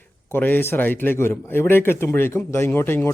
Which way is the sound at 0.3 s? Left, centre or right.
Left.